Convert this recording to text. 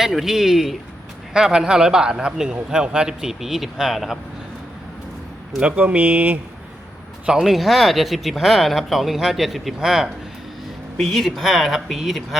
ล่นอยู่ที่ 5,500 บาทนะครับ 165 6 54 ปี 25 นะครับ แล้วก็มี 215 70 15 นะครับ 215 70 15 ปี 25 นะครับ ปี 25